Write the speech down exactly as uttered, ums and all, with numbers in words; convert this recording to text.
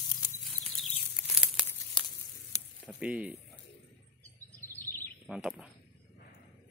Tapi mantap lah.